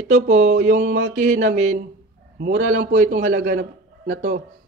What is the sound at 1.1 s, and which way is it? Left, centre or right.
Speech, right.